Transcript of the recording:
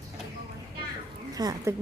ค่ะตึก